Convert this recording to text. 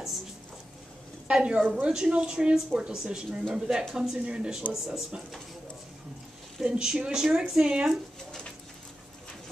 And your original transport decision, remember that comes in your initial assessment. Then choose your exam.